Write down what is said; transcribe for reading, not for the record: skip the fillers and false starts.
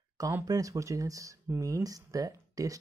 Compliance procedures means the test.